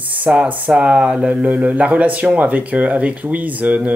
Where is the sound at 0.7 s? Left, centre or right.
Centre.